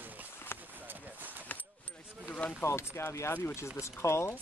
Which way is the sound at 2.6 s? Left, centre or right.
Left.